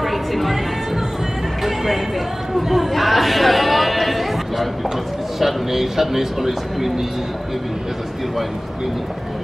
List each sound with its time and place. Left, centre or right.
0.0 s music: centre
2.5 s chatter: centre
5.4 s a man's voice: centre